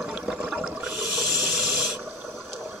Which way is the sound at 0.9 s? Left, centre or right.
Centre.